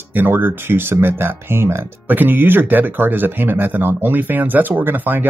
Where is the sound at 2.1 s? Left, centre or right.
Right.